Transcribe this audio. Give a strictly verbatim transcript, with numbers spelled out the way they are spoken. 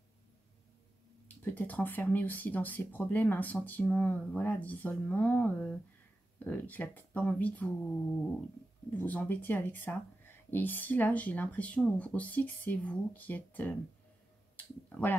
Peut-être enfermé aussi dans ses problèmes, un sentiment euh, voilà, d'isolement, euh, euh, qu'il n'a peut-être pas envie de vous, de vous embêter avec ça. Et ici, là, j'ai l'impression aussi que c'est vous qui êtes... Euh, voilà,